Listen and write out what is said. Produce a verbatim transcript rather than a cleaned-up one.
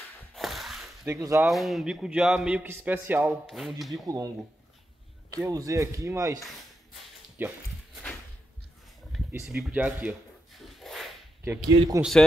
Você tem que usar um bico de ar meio que especial, um de bico longo. Que eu usei aqui, mas aqui, ó. Esse bico de ar aqui, ó. Que aqui ele consegue.